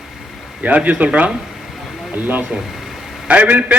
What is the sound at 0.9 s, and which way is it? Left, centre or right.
Speech, right.